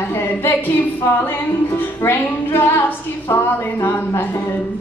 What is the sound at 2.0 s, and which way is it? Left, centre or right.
Music, left.